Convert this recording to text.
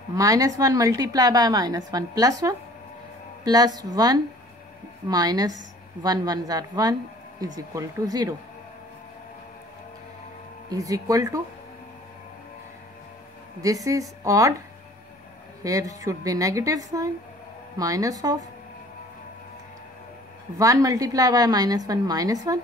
Minus 1 multiply by minus 1 plus 1 plus 1 minus 1 ones are 1 is equal to 0 is equal to, this is odd, here should be negative sign, minus of 1 multiply by minus 1 minus 1.